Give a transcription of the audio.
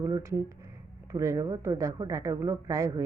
ঠিক তুলে নেব। তো দেখো ডাঁটাগুলো প্রায় হয়ে।